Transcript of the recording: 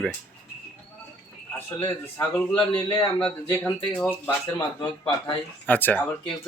আসলে ছাগলগুলা নিলে আমরা যেখান থেকে হোক বাসের মাধ্যমে পাঠাই। আচ্ছা। আবার কেউ।